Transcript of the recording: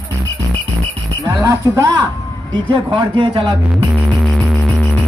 লালা চুদা, ডিজে ঘর যেয়ে চালাবি।